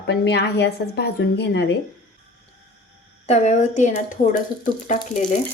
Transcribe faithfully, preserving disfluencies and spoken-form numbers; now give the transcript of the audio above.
पण मी आहे असंच भाजून घेणार आहे. तव्यावरती आहे ना थोडंसं तूप टाकलेलं आहे.